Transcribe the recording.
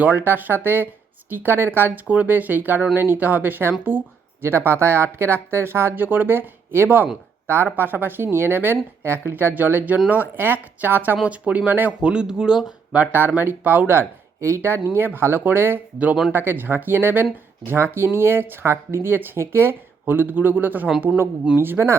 জলটার সাথে স্টিকারের কাজ করবে, সেই কারণে নিতে হবে শ্যাম্পু, যেটা পাতায় আটকে রাখতে সাহায্য করবে। এবং তার পাশাপাশি নিয়ে নেবেন 1 লিটার জলের জন্য 1 চা চামচ পরিমাণে হলুদ গুঁড়ো বা টারমারিক পাউডার। এইটা নিয়ে ভালো করে দ্রবণটাকে ঝাঁকিয়ে নেবেন। ঝাঁকিয়ে নিয়ে ছাঁকনি দিয়ে ছেঁকে হলুদ গুঁড়োগুলো তো সম্পূর্ণ মিশবে না।